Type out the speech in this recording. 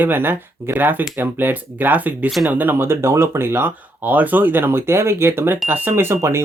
தேவையான graphic templates, graphic டிசைனை வந்து நம்ம வந்து டவுன்லோட் பண்ணிக்கலாம். ஆல்சோ இதை நமக்கு தேவைக்கு ஏற்ற மாதிரி கஸ்டமைஸும் பண்ணி.